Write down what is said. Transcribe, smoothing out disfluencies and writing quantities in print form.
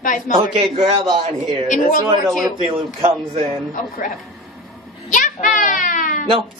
By his mother. Okay, grab on here. This is where In World War the II. loop-de-loop comes in. Oh, crap. Yeah! No.